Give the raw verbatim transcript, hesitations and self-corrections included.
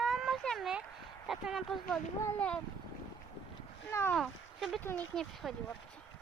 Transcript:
Możemy, tata nam pozwolił, ale no, żeby tu nikt nie przychodził obcy.